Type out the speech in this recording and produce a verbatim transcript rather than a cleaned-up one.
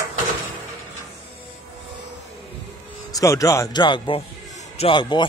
Let's go jog, jog, bro. Jog, boy.